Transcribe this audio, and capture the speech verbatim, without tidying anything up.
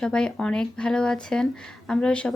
সবাই অনেক ভালো আছেন। আমরাও সবাই।